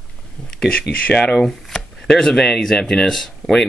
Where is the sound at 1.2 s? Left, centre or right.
Centre.